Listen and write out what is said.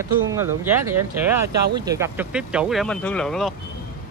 Thương lượng giá thì em sẽ cho quý chị gặp trực tiếp chủ để mình thương lượng luôn.